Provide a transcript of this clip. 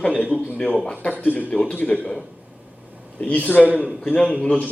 애굽 군대와 맞닥뜨릴 때 어떻게 될까요? 이스라엘은 그냥 무너지고.